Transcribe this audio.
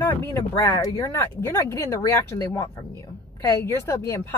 Not being a brat, or you're not getting the reaction they want from you. Okay, you're still being